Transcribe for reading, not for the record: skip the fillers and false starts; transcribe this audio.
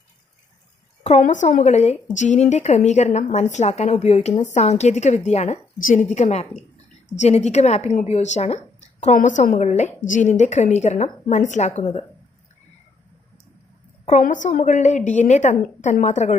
ക്രോമസോമുകളിലെ ജീനിൻ്റെ ക്രമീകരണം മനസ്സിലാക്കാൻ ഉപയോഗിക്കുന്ന സാങ്കേതിക വിദ്യയാണ് ജനിതക മാപ്പിംഗ്. ജനിതക മാപ്പിംഗ് ഉപയോഗിച്ചാണ് ക്രോമസോമുകളിലെ ജീനിൻ്റെ ക്രമീകരണം മനസ്സിലാക്കുന്നത്. ക്രോമസോമുകളിലെ DNA തന്മാത്രകളുടെ